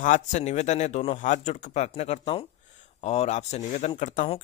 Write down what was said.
हाथ से निवेदन है, दोनों हाथ जोड़कर प्रार्थना करता हूँ और आपसे निवेदन करता हूँ।